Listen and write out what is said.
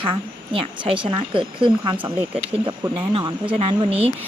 คะเนี่ยชัยชนะเกิดขึ้นความสำเร็จเกิดขึ้นกับคุณแน่นอน เพราะฉะนั้นวันนี้